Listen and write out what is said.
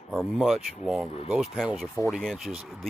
are much longer. Those panels are 40 inches.